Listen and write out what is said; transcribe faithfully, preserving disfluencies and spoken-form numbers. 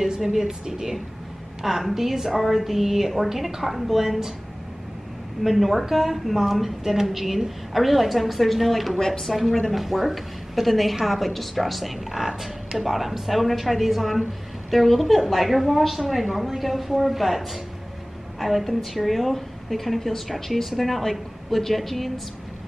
Maybe it's D D. Um, these are the Organic Cotton Blend Menorca Mom Denim Jean. I really like them because there's no like rips, so I can wear them at work, but then they have like just dressing at the bottom. So I'm gonna try these on. They're a little bit lighter wash than what I normally go for, but I like the material. They kind of feel stretchy, so they're not like legit jeans.